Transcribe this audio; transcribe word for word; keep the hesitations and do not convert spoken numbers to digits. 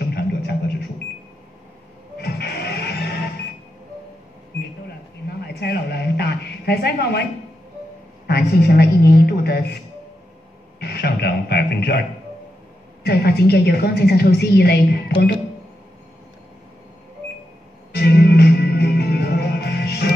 生产者价格指数。亦都兩邊啦，係車流量大，提醒各位。进行了一年一度的上涨百分之二。濟發展嘅若干政策措施以嚟，廣東。